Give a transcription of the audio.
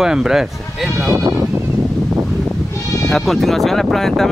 Hembra ese. Hembra, una. A continuación les presentamos.